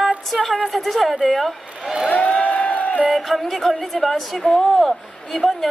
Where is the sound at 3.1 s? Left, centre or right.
Centre.